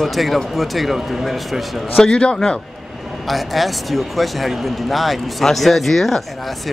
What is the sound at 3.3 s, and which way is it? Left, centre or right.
Speech, centre.